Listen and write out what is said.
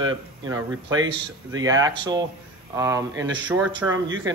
You know, replace the axle. In the short term, you can